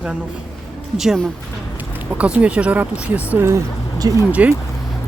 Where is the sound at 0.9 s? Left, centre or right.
Centre.